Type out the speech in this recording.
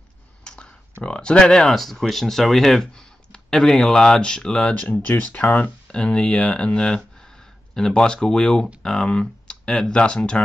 Right, so that answers the question. So we have, if we're getting a large induced current in the bicycle wheel, and thus in turn.